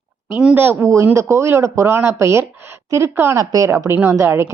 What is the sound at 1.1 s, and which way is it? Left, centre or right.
A woman's voice, right.